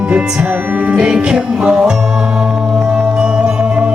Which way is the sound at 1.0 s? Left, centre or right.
Right.